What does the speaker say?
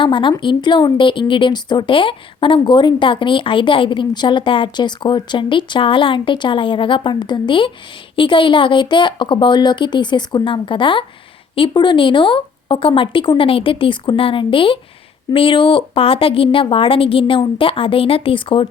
మనం ఇంట్లో ఉండే ఇంగ్రీడియంట్స్ తోటే మనం గోరింటాకుని 5 నిమిషాల్లో తయారు చేసుకోవచ్చండి. చాలా అంటే చాలా ఎర్రగా పండుతుంది. ఇక ఇలాగైతే ఒక బౌల్లోకి తీసేసుకున్నాం కదా. ఇప్పుడు నేను ఒక మట్టి కుండనైతే తీసుకున్నానండి. మీరు పాత గిన్నె వాడని గిన్నె ఉంటే అదైనా తీసుకోవచ్చు.